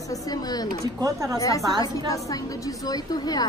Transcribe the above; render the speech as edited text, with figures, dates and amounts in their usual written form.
Essa semana. De quanto a nossa básica? Essa daqui tá saindo R$ 18.